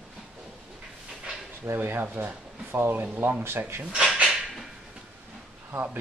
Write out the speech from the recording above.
So there we have the fowl in long section. Heart.